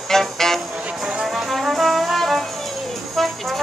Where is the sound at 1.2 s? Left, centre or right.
Centre.